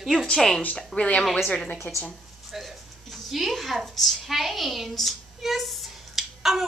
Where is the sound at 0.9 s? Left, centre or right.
Left.